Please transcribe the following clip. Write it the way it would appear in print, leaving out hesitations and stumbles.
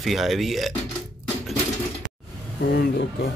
Heavy है।